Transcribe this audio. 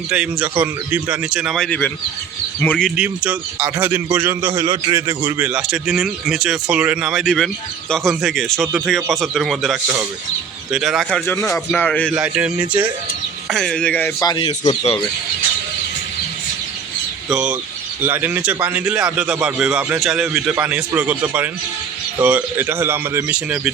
Time যখন ডিমটা নিচে নামাই দিবেন, মুরগির ডিম 18 দিন পর্যন্ত হলো ট্রেতে ঘুরবে, লাস্টের 3 দিন নিচে ফ্লোরে নামাই দিবেন, তখন থেকে 70 থেকে 75-এর মধ্যে রাখতে হবে। তো এটা রাখার জন্য আপনার এই লাইটের নিচে এই জায়গায় পানি ইউজ করতে হবে। তো লাইটের নিচে পানি দিলে আর্দ্রতা বাড়বে, বা আপনি চাইলে ভিতরে পানি স্প্রে করতে পারেন। তো এটা হলো আমাদের মেশিনের।